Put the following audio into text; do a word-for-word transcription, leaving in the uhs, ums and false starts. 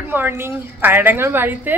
Morning. পায়রাডাঙ্গার বাড়িতে।